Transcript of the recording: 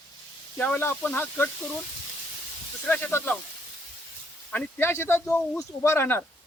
त्यावेळेला आपण हा कट करून दुसऱ्या शेतात लावणार आणि त्या शेतात जो ऊस उभा राहणार.